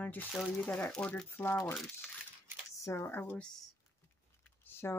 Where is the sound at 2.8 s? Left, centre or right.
Left.